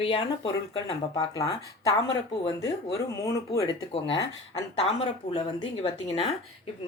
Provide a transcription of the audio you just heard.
தேவையான பொருட்கள் நம்ம பார்க்கலாம். தாமரைப்பூ வந்து ஒரு 3 பூ எடுத்துக்கோங்க. அந்த தாமரைப்பூவில் வந்து இங்கே பார்த்தீங்கன்னா